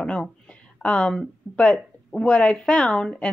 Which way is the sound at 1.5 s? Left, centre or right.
Centre.